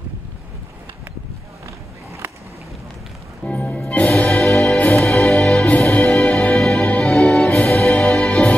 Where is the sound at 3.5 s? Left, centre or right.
Left.